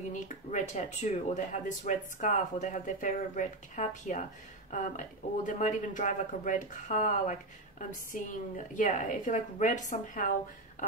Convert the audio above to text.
Unique red tattoo, or they have this red scarf, or they have their favorite red cap here, or they might even drive like a red car. Like I'm seeing, yeah, I feel like red somehow.